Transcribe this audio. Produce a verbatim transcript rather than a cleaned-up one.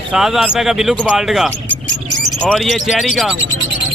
सात हज़ार रुपये का ब्लू कोबाल्ट का। और ये चेरी का?